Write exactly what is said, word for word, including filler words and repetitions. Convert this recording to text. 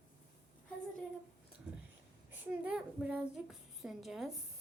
Hazırım. Şimdi birazcık süsleneceğiz.